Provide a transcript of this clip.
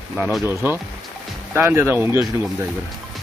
나눠줘서 다른 데다가 옮겨주는 겁니다. 이거를.